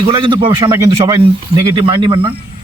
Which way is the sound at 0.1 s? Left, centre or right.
Centre.